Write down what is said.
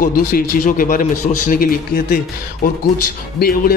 को दूसरी चीजों के बारे में सोचने के लिए कहते और कुछ बेवड़े।